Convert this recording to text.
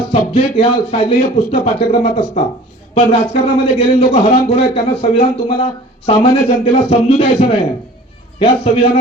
Subject ह्या शालेय पुस्तक पाठ्यक्रमात असतात, पण राजकारणामध्ये गेलेले लोक हरामखोर आहेत. त्यांना संविधान तुम्हाला सामान्य जनतेला समजू द्यायचं नाही. या संविधानात.